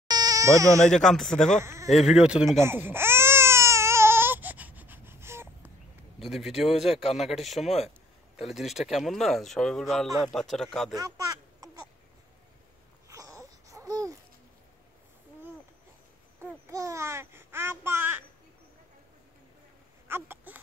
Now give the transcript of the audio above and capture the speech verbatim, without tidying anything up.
ভয় পেও না, এই যে কাঁদতেছে দেখো, এই ভিডিও হচ্ছে তুমি কাঁদতেছো। যদি ভিডিও হয়ে যায় কান্নাকাটির সময় তাহলে জিনিসটা কেমন না, সবাই বলবে আল্লাহ বাচ্চাটা কাঁদে।